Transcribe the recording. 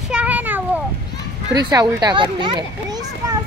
है ना वो। क्रिशा उल्टा करती है। कृष्णा।